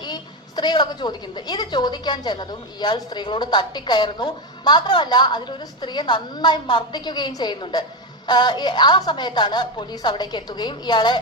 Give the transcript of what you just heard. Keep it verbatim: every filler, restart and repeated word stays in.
ഈ സ്ത്രീകളൊക്കെ ചോദിക്കുന്നത്. ഇത് ചോദിക്കാൻ ചെന്നതും ഇയാൾ സ്ത്രീകളോട് തട്ടിക്കയറുന്നു. മാത്രമല്ല, അതിലൊരു സ്ത്രീയെ നന്നായി മർദ്ദിക്കുകയും ചെയ്യുന്നുണ്ട്. ആ സമയത്താണ് പോലീസ് അവിടേക്ക് എത്തുകയും ഇയാളെ.